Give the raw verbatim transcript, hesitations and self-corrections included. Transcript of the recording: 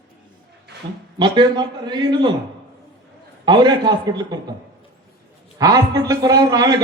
ಹ? ಮತ್ತೇನ್ ಮಾಡ್ತಾರೆ? ಏನಿಲ್ಲ. ಅವ್ರ ಯಾಕೆ ಹಾಸ್ಪಿಟ್ಲಿಗೆ ಬರ್ತಾರೆ? ಹಾಸ್ಪಿಟ್ಲಿಗೆ ಬರೋರು ನಾವೇ.